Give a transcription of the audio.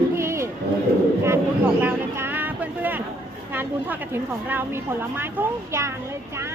ที่ งานบุญของเรานะจ้าเพื่อนๆ งานบุญทอดกฐินของเรามีผลไม้ทุกอย่างเลยจ้า